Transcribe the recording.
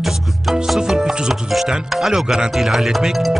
444 0333'ten Alo Garanti ile halletmek.